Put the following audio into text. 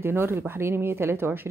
دينار البحريني 123.